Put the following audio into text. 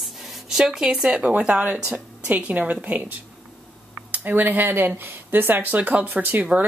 Showcase it, but without it taking over the page. I went ahead and this actually called for two vertical.